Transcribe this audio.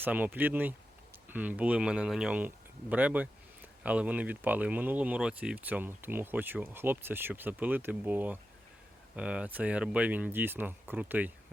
Самоплідний. Були в мене на ньому бреби, але вони відпали в минулому році і в цьому. Тому хочу хлопця, щоб запилити, бо цей РБ він дійсно крутий.